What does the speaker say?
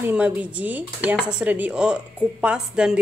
5 biji yang saya sudah dikupas dan